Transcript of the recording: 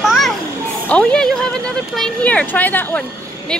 Oh yeah, you have another plane here. Try that one. Maybe.